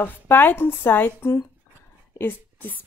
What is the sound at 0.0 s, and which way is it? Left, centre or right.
A woman's voice, left.